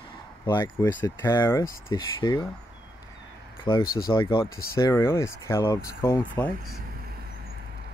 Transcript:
Black Wizard Towers, Sheila. Closest I got to cereal is Kellogg's Cornflakes.